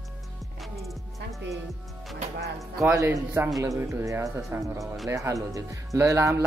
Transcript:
काय नाही, सांगते माझ्या बाळाला. कॉलेज चांगलं भेटू दे असं सांग राव. लय हाल होते, लय लांब.